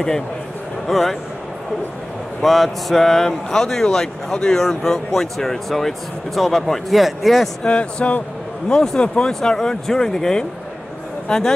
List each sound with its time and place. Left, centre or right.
0.8 s speech: centre
2.4 s speech: centre
7.6 s speech: left